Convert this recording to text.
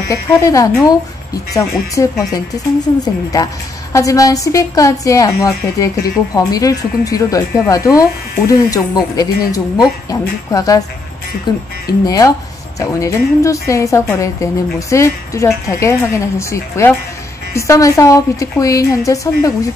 카르다노 2.57% 상승세입니다. 하지만 10위까지의 암호화폐들 그리고 범위를 조금 뒤로 넓혀봐도 오르는 종목, 내리는 종목 양극화가 조금 있네요. 자, 오늘은 혼조세에서 거래되는 모습 뚜렷하게 확인하실 수 있고요. 빗썸에서 비트코인 현재